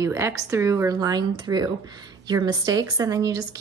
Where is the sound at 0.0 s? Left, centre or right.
Centre.